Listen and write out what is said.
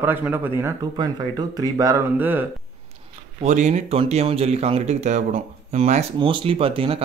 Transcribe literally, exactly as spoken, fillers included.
அப்ராக்சிமேட்டாக பார்த்தீங்கன்னா two point five to three barrel வந்து ஒரு யூனிட் டுவெண்ட்டி எம்எம் ஜல்லி காங்கிரீட்டுக்கு தேவைப்படும். மேக்ஸ் மோஸ்ட்லி பார்த்தீங்கன்னா.